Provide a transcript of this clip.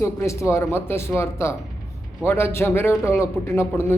క్రీస్తు వారు మత్తయి సువార్త 1 అధ్యాయం 21లో పుట్టినప్పటి.